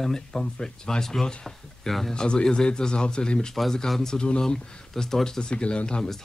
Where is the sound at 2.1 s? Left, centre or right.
Centre.